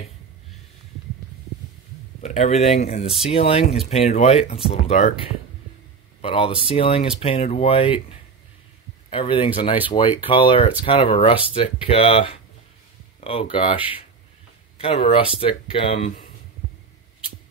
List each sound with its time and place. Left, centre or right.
2.2 s speech: left
6.2 s speech: centre